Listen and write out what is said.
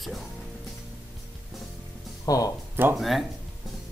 よ。はあ。ね。